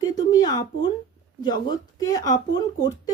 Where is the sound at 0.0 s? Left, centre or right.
Centre.